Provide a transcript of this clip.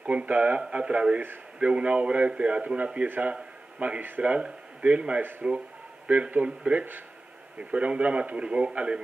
Contada a través de una obra de teatro, una pieza magistral del maestro Bertolt Brecht, quien fuera un dramaturgo alemán.